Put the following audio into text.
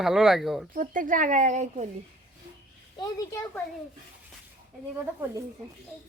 ভালো লাগে ওর। প্রত্যেকটা আগায় আগায় কলি। এদিকেও কলি। এদিকে তো কলি হয়েছে।